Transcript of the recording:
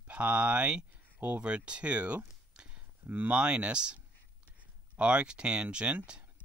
Pi over 2 minus arctangent.